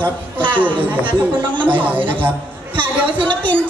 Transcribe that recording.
ครับสักครู่หนึ่งอย่าเพิ่ง ขอบคุณน้องน้ำหอม ไปไหนนะครับ ค่ะเดี๋ยวศิลปิน